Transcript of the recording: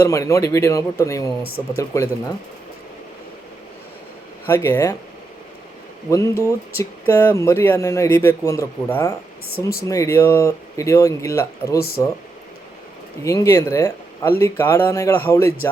ಮಾಡಿ ನೋಡಿ, ವಿಡಿಯೋ ನೋಡ್ಬಿಟ್ಟು ನೀವು ಸ್ವಲ್ಪ ತಿಳ್ಕೊಳ್ಳಿ ಇದನ್ನು. ಹಾಗೆ ಒಂದು ಚಿಕ್ಕ ಮರಿ ಆನೆನ ಹಿಡಿಬೇಕು ಅಂದರೂ ಕೂಡ ಸುಮ್ಮನೆ ಹಿಡಿಯೋಂಗಿಲ್ಲ ರೂಲ್ಸು. ಹೆಂಗೆ ಅಂದರೆ ಅಲ್ಲಿ ಕಾಡಾನೆಗಳ ಹಾವಳಿ.